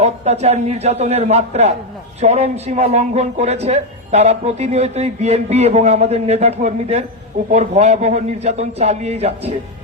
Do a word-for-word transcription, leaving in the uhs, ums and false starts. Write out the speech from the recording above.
অত্যাচার নির্যাতনের মাত্রা চরম সীমা লঙ্ঘন করেছে। তারা প্রতিনিয়তই বিএনপি এবং আমাদের নেতাকর্মীদের উপর ভয়াবহ নির্যাতন চালিয়েই যাচ্ছে।